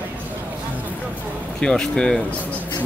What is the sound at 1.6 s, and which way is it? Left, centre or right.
Speech, centre.